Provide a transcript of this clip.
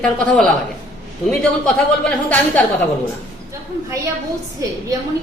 তার কথা বলা লাগে। তুমি যখন কথা বলবে না তখন আমি তার কথা বলবো না। যখন ভাইয়া বলছে রিয়ামণি।